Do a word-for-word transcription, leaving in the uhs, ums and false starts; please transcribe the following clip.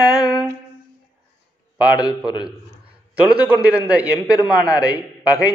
பாடல் பொருள்: தொழுது கொண்டிருந்த எம்பெருமானாரை பகை.